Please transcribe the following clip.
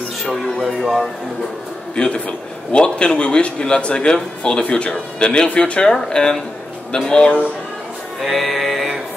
Show you where you are in the world. Beautiful. What can we wish Gilad Segev for the future? The near future and the more...